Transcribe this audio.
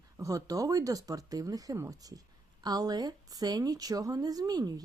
Готовий до спортивних емоцій. Але це нічого не змінює.